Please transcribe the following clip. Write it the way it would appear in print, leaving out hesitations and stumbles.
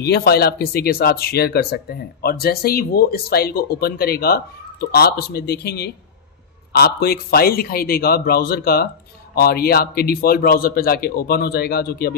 ये फाइल आप किसी के साथ शेयर कर सकते हैं और जैसे ही वो इस फाइल को ओपन करेगा तो आप इसमें देखेंगे आपको एक फाइल दिखाई देगा ब्राउज़र का, और ये आपके डिफ़ॉल्ट ब्राउज़र पर जाके ओपन हो जाएगा, जो कि अभी।